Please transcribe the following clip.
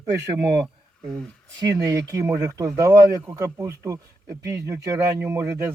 Пишемо ціни, які, може, хто здавав яку капусту, пізню чи ранню, може, де.